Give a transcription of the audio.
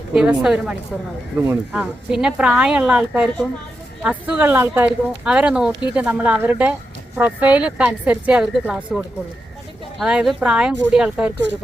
ദിവസം ഒരു മണിക്കൂർ മതി. ഒരു മണിക്കൂർ. പിന്നെ പ്രായമുള്ള ആൾക്കാർക്കും അസുഖമുള്ള ആൾക്കാർക്കും അവരെ നോക്കിയിട്ട് നമ്മൾ അവരുടെ പ്രൊഫൈലൊക്കെ അനുസരിച്ച് അവർക്ക് ക്ലാസ് കൊടുക്കുള്ളൂ. അതായത് പ്രായം കൂടിയ ആൾക്കാർക്ക് ഒരു